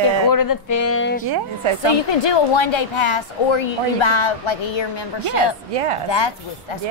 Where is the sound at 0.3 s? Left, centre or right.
Left.